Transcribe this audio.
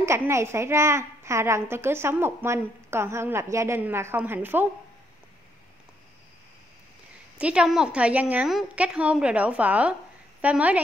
Cảnh này xảy ra, thà rằng tôi cứ sống một mình còn hơn lập gia đình mà không hạnh phúc. Chỉ trong một thời gian ngắn, kết hôn rồi đổ vỡ. Và mới đây.